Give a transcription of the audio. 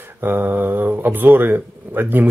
Обзоры одним.